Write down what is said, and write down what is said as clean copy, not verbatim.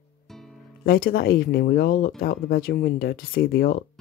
Later that evening, we all looked out the bedroom window to see the